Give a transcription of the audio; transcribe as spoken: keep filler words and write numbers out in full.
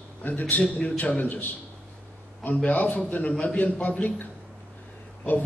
and accept new challenges. On behalf of the Namibian public, of